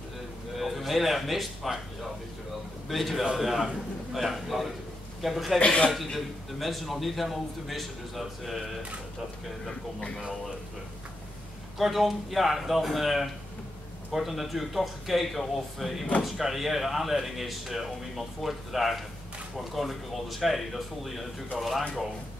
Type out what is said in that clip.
Of je hem heel erg mist, maar... Ja, een beetje wel. Een beetje wel, ja. Nou ja, ik heb begrepen dat je de mensen nog niet helemaal hoeft te missen, dus dat komt nog wel terug. Kortom, ja, dan wordt er natuurlijk toch gekeken of iemands carrière aanleiding is om iemand voor te dragen voor een koninklijke onderscheiding. Dat voelde je natuurlijk al wel aankomen.